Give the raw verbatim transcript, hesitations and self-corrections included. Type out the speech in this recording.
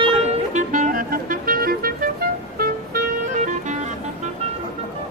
(no speech)